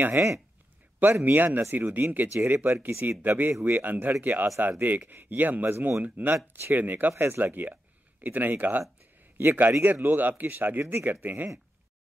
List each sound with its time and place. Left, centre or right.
1.2 s speech: right